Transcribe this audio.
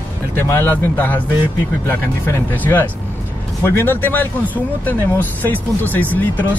El tema de las ventajas de pico y placa en diferentes ciudades. Volviendo al tema del consumo, tenemos 6.6 litros.